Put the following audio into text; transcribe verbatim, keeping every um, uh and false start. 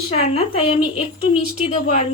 রান্না, তাই আমি একটু মিষ্টি দেবো আর।